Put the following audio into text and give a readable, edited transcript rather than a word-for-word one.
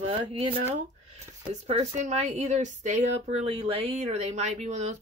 You know, this person might either stay up really late, or they might be one of those